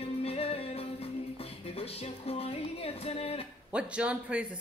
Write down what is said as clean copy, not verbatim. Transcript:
What John Praises.